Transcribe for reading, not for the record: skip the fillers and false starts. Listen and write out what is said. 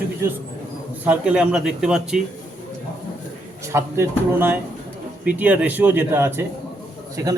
কিছু সার্কেলে আমরা দেখতে পাচ্ছি ছাত্রের তুলনায় পিটিআর রেশিও যেটা আছে সেখানে।